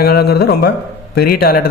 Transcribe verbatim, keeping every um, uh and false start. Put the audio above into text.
ரொம்ப பெரிய டாய்லெட்.